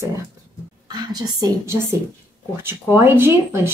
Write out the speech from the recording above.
Certo. Ah, já sei, já sei. Corticoide,